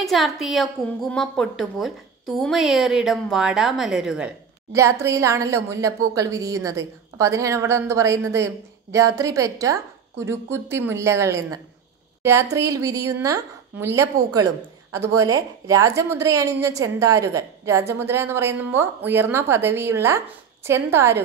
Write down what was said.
ചാർത്തിയ കുങ്കുമപ്പൊട്ടുപോൽ തൂമയേറിടം വാടാമലരുകൾ. രാത്രിയിലാണല്ലോ മുല്ലപ്പൂക്കൾ വിരിയുന്നത്. അപ്പോൾ അതിനെയാണ് ഇവിടെ എന്ത് പറയുന്നത്? രാത്രി പെറ്റ കുരുക്കുത്തി മുല്ലകൾ എന്ന്. രാത്രിയിൽ വിരിയുന്ന മുല്ലപ്പൂക്കളും അതുപോലെ രാജമുദ്രയണിഞ്ഞ ചെന്താരുകൾ. രാജമുദ്ര എന്ന് പറയുമ്പോൾ ഉയർന്ന പദവിയുള്ള ചെന്താരുകൾ.